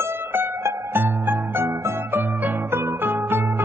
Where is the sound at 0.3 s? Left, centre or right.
Right.